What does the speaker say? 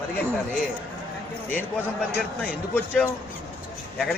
పరిగెట్టాలి. దేనికోసం పరిగెడుతున్నావు? ఎందుకు వచ్చావు? ఎక్కడికి?